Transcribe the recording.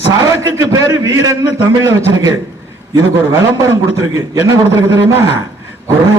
சரக்குக்கு பேரு வீரன்னு தமிழ்ல வச்சிருக்கு. இதுக்கு ஒரு விளம்பரம் கொடுத்திருக்கு. என்ன கொடுத்திருக்கு தெரியுமா? குறை.